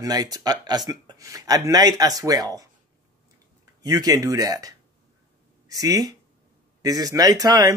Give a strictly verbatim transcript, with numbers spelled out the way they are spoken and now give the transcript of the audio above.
Night uh, as at night as well. You can do that. See, this is nighttime.